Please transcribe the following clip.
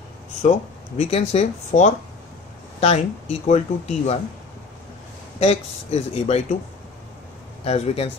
So we can say for time equal to t1, x is a by 2, as we can.